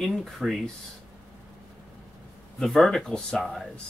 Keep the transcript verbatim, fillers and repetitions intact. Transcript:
Increase the vertical size.